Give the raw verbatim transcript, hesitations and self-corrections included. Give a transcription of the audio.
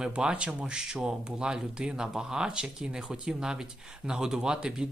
Ми бачимо, що була людина багач, який не хотів навіть нагодувати бідного.